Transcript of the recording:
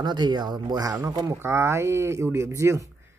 Nó thì mỗi hãng nó có một cái ưu điểm riêng.